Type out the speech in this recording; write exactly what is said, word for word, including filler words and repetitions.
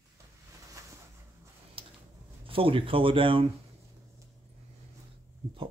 Fold your collar down and pop